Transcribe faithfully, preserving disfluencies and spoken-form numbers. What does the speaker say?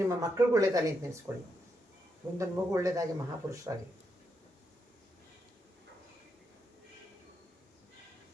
ನಿಮ್ಮ ಮಕ್ಕಳಿಗೆ ಒಳ್ಳೇದಾಗಲಿ ಅಂತ ನೆನೆಸ್ಕೊಳ್ಳಿ. ಒಂದೊಂದು ಮಗು ಒಳ್ಳೇದಾಗಿ ಮಹಾಪುರುಷರಾಗಲಿ.